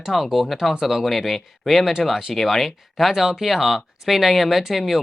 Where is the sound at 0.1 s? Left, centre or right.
Centre.